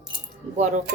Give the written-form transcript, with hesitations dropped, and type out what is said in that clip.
বরফ।